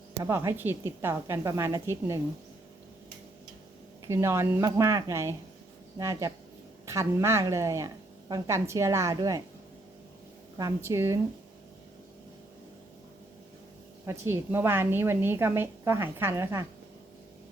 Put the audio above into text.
เขาบอกให้ฉีดติดต่อกันประมาณอาทิตย์หนึ่ง คือนอนมากๆไง น่าจะคันมากเลยอ่ะ ป้องกันเชื้อราด้วย ความชื้น พอฉีดเมื่อวานนี้วันนี้ก็ไม่ก็หายคันแล้วค่ะ